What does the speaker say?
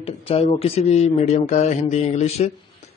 चाहे वो किसी भी मीडियम का है, हिंदी, इंग्लिश।